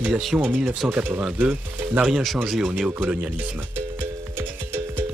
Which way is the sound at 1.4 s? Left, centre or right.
Right.